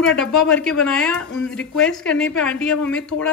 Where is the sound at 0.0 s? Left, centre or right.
Centre.